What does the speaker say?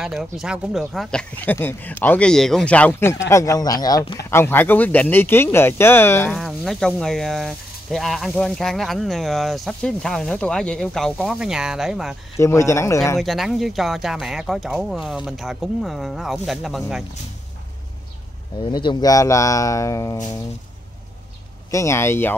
Được sao cũng được hết. Hỏi cái gì cũng sao cũng được ông thằng ông phải có quyết định ý kiến rồi chứ. Nói chung thì anh thua anh Khang đó, ảnh sắp xếp làm sao nữa, tôi ở vậy yêu cầu có cái nhà để mà che mưa che nắng được, che mưa che nắng chứ cho cha mẹ có chỗ mình thờ cúng nó ổn định là mừng rồi. Thì nói chung ra là cái ngày giỗ.